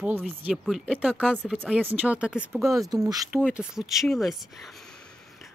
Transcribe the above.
Пол везде пыль. Это оказывается... А я сначала так испугалась, думаю, что это случилось?